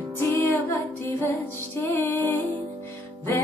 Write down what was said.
Dir bleibt die Welt stehen.